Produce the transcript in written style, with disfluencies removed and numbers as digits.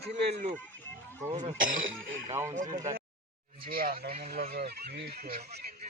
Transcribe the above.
লোক। কিন্তু।